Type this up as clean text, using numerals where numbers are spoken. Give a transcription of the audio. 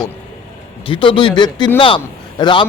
ধৃত দুই ব্যক্তির নাম রাম।